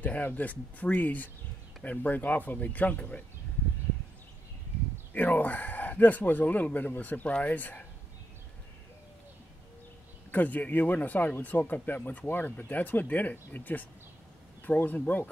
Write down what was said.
To have this freeze and break off of a chunk of it. You know, this was a little bit of a surprise because you wouldn't have thought it would soak up that much water, but that's what did it. It just froze and broke.